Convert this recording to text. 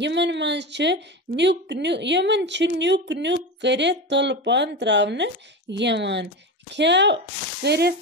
یِمن چھُ نیُک نیُک کٔرِتھ تُلہٕ پن ترٛاونہٕ یِوان۔ کھٮ۪و کٔرِتھ۔